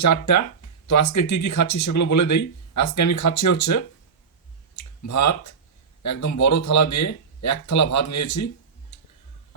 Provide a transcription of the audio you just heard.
4টা। তো আজকে কি কি খাচ্ছি সেগুলো বলে দেই। আজকে আমি খাচ্ছি হচ্ছে ভাত, একদম বড় থালা দিয়ে এক থালা ভাত নিয়েছি।